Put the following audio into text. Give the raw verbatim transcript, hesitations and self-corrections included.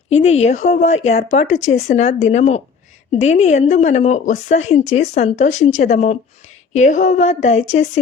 ఇది యెహోవా ఏర్పాటు చేసిన దినము, దీని యందు మనము ఉత్సహించి సంతోషించెదము. యెహోవా దయచేసి.